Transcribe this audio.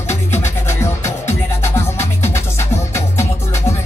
Booty, yo me quedo loco. Tú le das trabajo, mami, con mucho saoco. Como tú lo mueves.